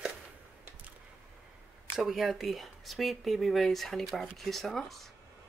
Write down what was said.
So we have the Sweet Baby Ray's honey barbecue sauce.